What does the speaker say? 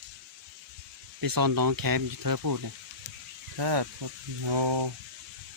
ไปซอนน้องแคมอยู่เธอพูดเนี่ย ถ้าโน.